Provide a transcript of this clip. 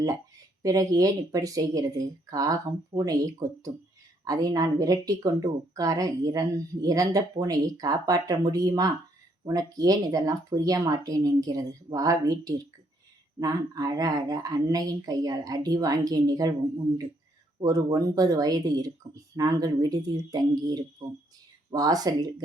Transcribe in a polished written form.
பிறகு ஏன் இப்படி செய்கிறது? காகம் பூனையை கொத்தும். அதை நான் விரட்டி கொண்டு உட்கார இறந்த பூனையை காப்பாற்ற முடியுமா? உனக்கு ஏன் இதெல்லாம் புரிய மாட்டேன் என்கிறது. வா வீட்டிற்கு. நான் அழ அழ அன்னையின் கையால் அடி வாங்கிய நிகழ்வும் உண்டு. ஒரு 9 வயது இருக்கும். நாங்கள் விடுதியில் தங்கியிருப்போம். வாசலில்.